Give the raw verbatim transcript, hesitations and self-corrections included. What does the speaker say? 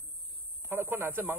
他的困难是忙。